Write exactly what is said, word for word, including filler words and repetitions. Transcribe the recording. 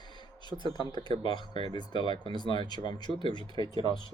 Що це там таке бахкає десь далеко? Не знаю, чи вам чути, вже третій раз.